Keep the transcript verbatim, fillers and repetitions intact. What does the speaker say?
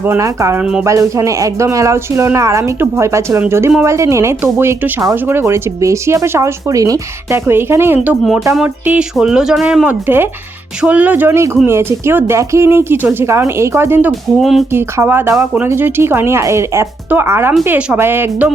না, কারণ মোবাইল ওইখানে একদম অ্যালাউ ছিল না। আর আমি একটু ভয় পাচ্ছিলাম যদি মোবাইলটা নিয়ে নেয়, তবুও একটু সাহস করে করেছি, বেশি আবার সাহস করিনি। দেখো, এইখানে কিন্তু মোটামুটি ষোলো জনের মধ্যে ষোলো জনই ঘুমিয়েছে, কেউ দেখেইনি কি চলছে। কারণ এই কয়দিন তো ঘুম কি খাওয়া দাওয়া কোনো কিছুই ঠিক হয়নি, আর এত আরাম পেয়ে সবাই একদম।